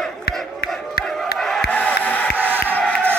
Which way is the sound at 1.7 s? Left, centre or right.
Left.